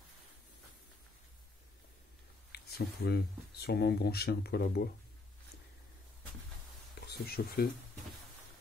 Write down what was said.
Si on pouvait sûrement brancher un poêle à bois pour se chauffer.